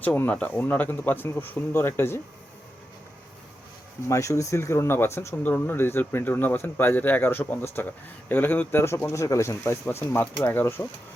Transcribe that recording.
ওড়নাটা কিন্তু পাচ্ছেন খুব সুন্দর একটা যে মাইসুরি সিল্কের ওড়না পাচ্ছেন, সুন্দর ওড়না, ডিজিটাল প্রিন্টের ওড়না পাচ্ছেন। প্রাইস এটা 1150 টাকা। এগুলো কিন্তু 1350-এর কালেকশন, প্রাইস পাচ্ছেন মাত্র 1100।